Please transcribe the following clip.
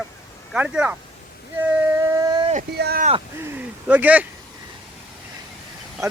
കാണിച്ചു തരാം. ഓക്കെ.